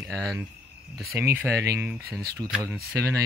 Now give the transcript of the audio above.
And the semi-fairing since 2007, I